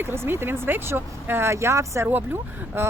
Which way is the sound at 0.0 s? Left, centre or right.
Right.